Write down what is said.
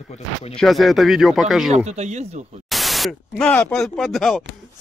Сейчас я это видео покажу. Кто-то ездил хоть? На, подал.